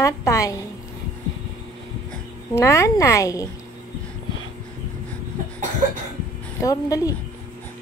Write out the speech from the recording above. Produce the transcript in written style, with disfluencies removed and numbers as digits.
Tatay. Nanay. Ikaw dali.